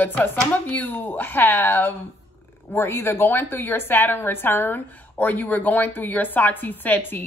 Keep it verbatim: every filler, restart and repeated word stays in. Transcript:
So some of you have were either going through your Saturn return or you were going through your Sati Seti.